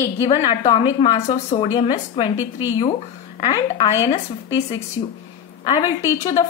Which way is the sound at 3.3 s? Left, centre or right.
Left.